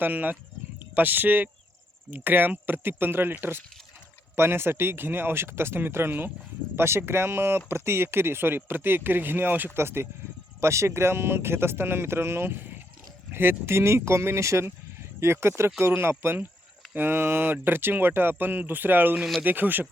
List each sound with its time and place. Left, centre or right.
0.0 s speech: right
6.7 s speech: right
9.7 s speech: right
10.6 s speech: right